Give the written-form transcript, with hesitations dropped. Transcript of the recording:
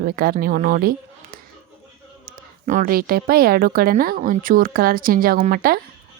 ಬೇಕಾದ್ರೆ ನೀವು ನೋಡಿ. ನೋಡಿರಿ, ಈ ಟೈಪ ಎರಡು ಕಡೆನ ಒಂಚೂರು ಕಲರ್ ಚೇಂಜ್ ಆಗೋ ಮಟ್ಟ.